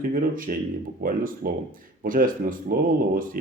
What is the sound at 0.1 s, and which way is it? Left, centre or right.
Speech, right.